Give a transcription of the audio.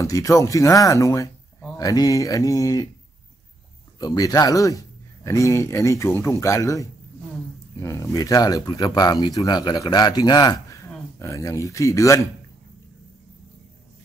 วันที่ 2 สิงหานู่น อันนี้เมษาเลย อันนี้ช่วงสงกรานต์เลย เมษาเลย พฤษภา มิถุนา กรกฎา สิงหา ยังอีก 4 เดือน